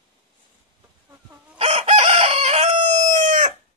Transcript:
(no speech)